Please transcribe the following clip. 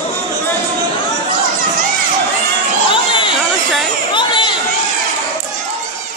Come on, Shay.